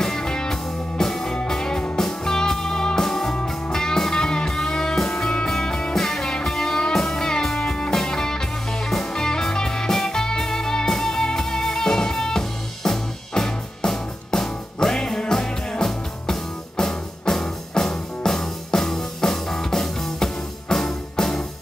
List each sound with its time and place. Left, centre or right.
0.0 s music: centre